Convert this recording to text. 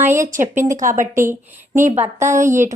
చెప్పింది కాబట్టి నీ భర్త.